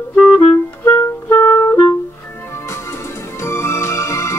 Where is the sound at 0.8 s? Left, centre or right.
Left.